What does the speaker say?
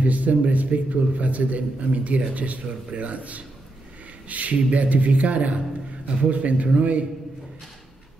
Manifestăm respectul față de amintirea acestor prelați. Și beatificarea a fost pentru noi.